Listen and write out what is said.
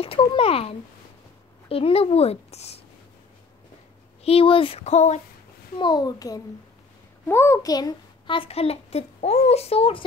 Little man in the woods. He was called Morgan. Morgan has collected all sorts.